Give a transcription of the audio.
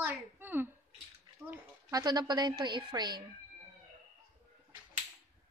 Ato na pala itong i-frame.